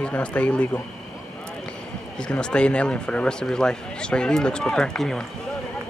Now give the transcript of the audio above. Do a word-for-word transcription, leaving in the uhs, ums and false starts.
He's gonna stay illegal. He's gonna stay an alien for the rest of his life. Swae Lee looks prepared. Give me one.